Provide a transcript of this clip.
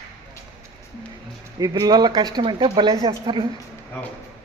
ఈ పిల్లల కష్టం అంటే భలే చేస్తారు.